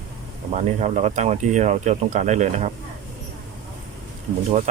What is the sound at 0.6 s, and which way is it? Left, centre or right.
Speech, right.